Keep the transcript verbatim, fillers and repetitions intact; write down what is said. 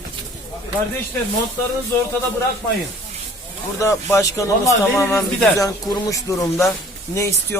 Kardeşler, montlarınızı ortada bırakmayın. Burada başkanımız tamamen Vallahi veririz gider. bir düzen kurmuş durumda. Ne istiyor?